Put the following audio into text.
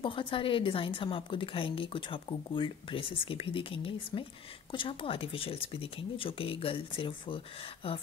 बहुत सारे डिज़ाइंस हम आपको दिखाएंगे, कुछ आपको गोल्ड ब्रेसेस के भी दिखेंगे इसमें, कुछ आपको आर्टिफिशियल्स भी दिखेंगे जो कि गर्ल सिर्फ।